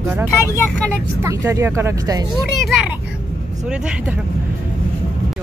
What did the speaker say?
イタリアから来た。イタリアから来た。それ誰？それ誰だろう。